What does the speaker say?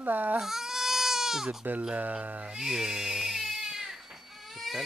Isabella, yeah.